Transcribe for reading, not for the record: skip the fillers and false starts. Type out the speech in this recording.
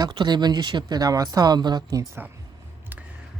Na której będzie się opierała cała obrotnica.